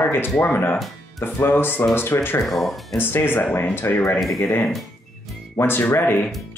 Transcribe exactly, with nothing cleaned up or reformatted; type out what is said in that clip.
Gets warm enough, the flow slows to a trickle and stays that way until you're ready to get in. Once you're ready,